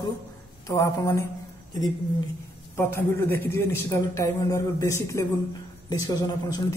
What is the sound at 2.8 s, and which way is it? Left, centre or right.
A man's voice, centre.